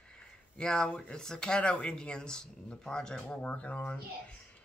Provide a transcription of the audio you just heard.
Yeah, it's the Caddo Indians, the project we're working on. Yes.